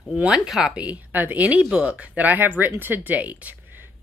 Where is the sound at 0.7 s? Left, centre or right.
Right.